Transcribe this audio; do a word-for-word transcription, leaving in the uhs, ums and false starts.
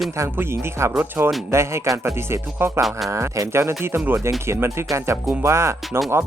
ซึ่งทางผู้หญิงที่ขับรถชนได้ให้การปฏิเสธทุกข้อกล่าวหา แถมเจ้าหน้าที่ตำรวจยังเขียนบันทึกการจับกุมว่าน้องออฟ